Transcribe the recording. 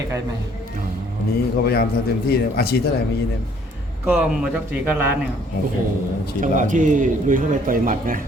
ไขใหม่ วันนี้ก็พยายามทำเต็มที่นะอาชีพเท่าไหร่เมื่อกี้เนี่ย ก็หมดยกสี่ก็ล้านเนี่ยครับ โอ้โห จังหวะที่ลุยเข้าไปต่อยหมัดนะ